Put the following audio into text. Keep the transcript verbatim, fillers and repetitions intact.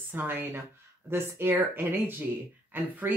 Sign, this air energy and free.